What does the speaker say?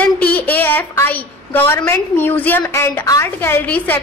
TAFI Government Museum and Art Gallery.